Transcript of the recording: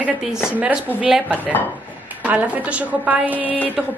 Της ημέρας που βλέπατε. Αλλά φέτος το έχω